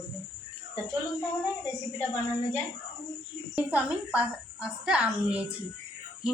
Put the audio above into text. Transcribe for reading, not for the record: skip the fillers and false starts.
তা চলুন তাহলে রেসিপিটা বানানো যায়। কিন্তু আমি 5টা আম নিয়েছি।